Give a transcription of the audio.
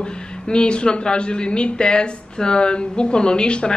Nisu nam tražili ni test, bukvalno ništa.